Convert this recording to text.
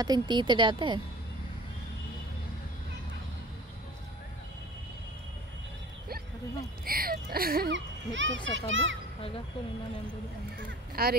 Ating ti teda te. Mid thor satabo, haga ko nena nen do. Auri.